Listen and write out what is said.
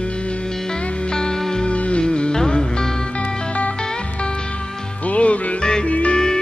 Oh, lady.